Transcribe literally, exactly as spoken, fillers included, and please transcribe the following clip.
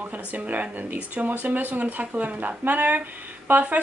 Kind of similar, and then these two are more similar, so I'm going to tackle them in that manner. But first